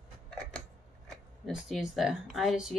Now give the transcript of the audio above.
I just